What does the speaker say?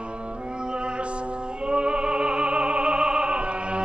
L'espoir.